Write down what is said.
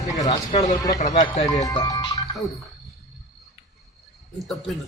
ಈಗ ರಾಜಕಾರಣದಲ್ಲಿ ಕೂಡ ಕಡಿಮೆ ಆಗ್ತಾ ಇದೆ ಅಂತ. ಹೌದು, ಇದು ತಪ್ಪೇನು.